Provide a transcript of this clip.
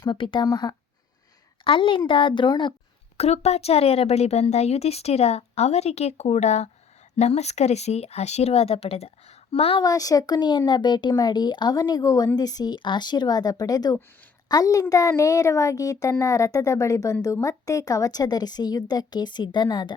ಪಿತಾಮಹ. ಅಲ್ಲಿಂದ ದ್ರೋಣ ಕೃಪಾಚಾರ್ಯರ ಬಳಿ ಬಂದ ಯುಧಿಷ್ಠಿರ ಅವರಿಗೆ ಕೂಡ ನಮಸ್ಕರಿಸಿ ಆಶೀರ್ವಾದ ಪಡೆದ. ಮಾವ ಶಕುನಿಯನ್ನು ಭೇಟಿ ಮಾಡಿ ಅವನಿಗೂ ವಂದಿಸಿ ಆಶೀರ್ವಾದ ಪಡೆದು ಅಲ್ಲಿಂದ ನೇರವಾಗಿ ತನ್ನ ರಥದ ಬಳಿ ಬಂದು ಮತ್ತೆ ಕವಚ ಧರಿಸಿ ಯುದ್ಧಕ್ಕೆ ಸಿದ್ಧನಾದ.